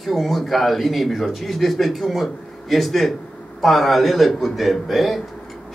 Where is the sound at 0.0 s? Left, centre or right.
Centre.